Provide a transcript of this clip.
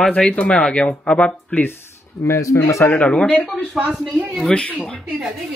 आई तो मैं आ गया हूँ। अब आप प्लीज, मैं इसमें मसाले डालूंगा। मेरे को विश्वास नहीं है, ये मिट्टी रह जाएगी।